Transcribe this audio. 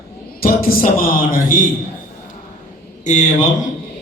త్వత్ సమానహి ఏవం.